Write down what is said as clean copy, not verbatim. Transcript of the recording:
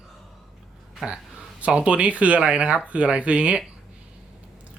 สองตัวนี้คืออะไรนะครับ คืออะไรคืออย่างนี้